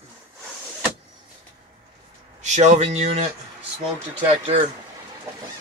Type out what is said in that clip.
Shelving unit, smoke detector.